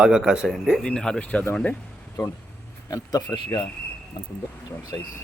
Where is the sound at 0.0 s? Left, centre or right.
Centre.